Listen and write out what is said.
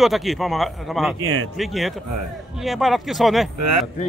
Outra aqui, pra amarrar. 1.500. 1.500. É. E é barato que só, né? É.